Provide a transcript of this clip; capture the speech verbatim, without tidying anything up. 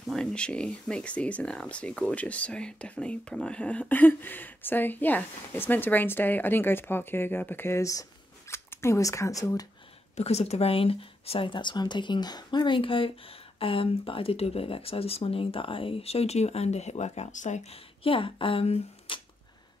Mine, she makes these and they're absolutely gorgeous, so definitely promote her. So yeah, it's meant to rain today. I didn't go to park yoga because it was cancelled because of the rain, so that's why I'm taking my raincoat. Um, but I did do a bit of exercise this morning that I showed you and a HIIT workout. So yeah, um,